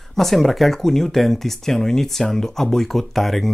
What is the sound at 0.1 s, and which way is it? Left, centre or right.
Speech, centre.